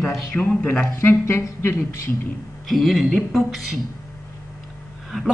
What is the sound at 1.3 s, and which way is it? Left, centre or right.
Speech, left.